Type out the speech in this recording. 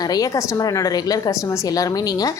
நிறைய கஸ்டமர், என்னோடய regular customers எல்லாருமே நீங்கள்.